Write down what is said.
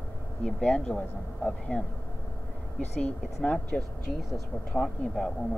The evangelism of Him. You see, it's not just Jesus we're talking about when we're